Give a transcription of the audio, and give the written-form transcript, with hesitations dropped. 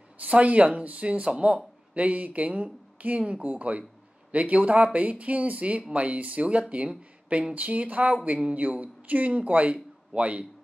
世人算什麼？你竟堅固佢，你叫他比天使微小一點，並賜他榮耀尊貴為。